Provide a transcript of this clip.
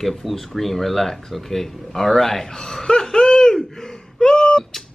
Get full screen, relax, okay? All right.